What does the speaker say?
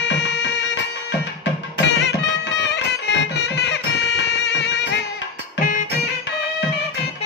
(no speech)